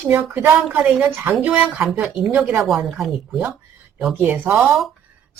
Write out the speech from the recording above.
그 다음 칸에 있는 장기요양 간편 입력이라고 하는 칸이 있고요. 여기에서